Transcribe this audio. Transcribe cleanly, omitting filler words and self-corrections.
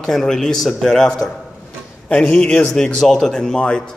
can release it thereafter. And He is the exalted in might,